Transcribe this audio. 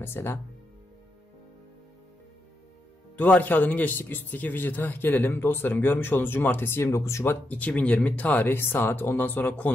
Mesela. Duvar kağıdını geçtik. Üstteki widget'a gelelim. Dostlarım, görmüş olduğunuz cumartesi 29 Şubat 2020 tarih, saat, ondan sonra konu.